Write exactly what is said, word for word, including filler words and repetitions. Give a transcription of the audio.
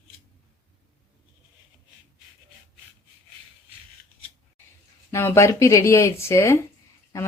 நம்ம பர்பி ரெடி ஆயிடுச்சு. நம்ம.